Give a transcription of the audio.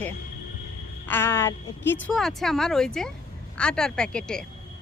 আর কিছু আছে আমার ওই যে আটার প্যাকেটে।